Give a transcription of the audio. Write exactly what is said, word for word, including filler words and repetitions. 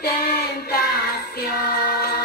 Tentación.